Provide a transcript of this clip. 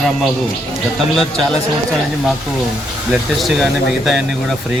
రాంబాబు గతంలో చాలా సంవత్సరాల నుంచి మాకు బ్లడ్ టెస్ట్ కానీ మిగతా అన్ని కూడా ఫ్రీ.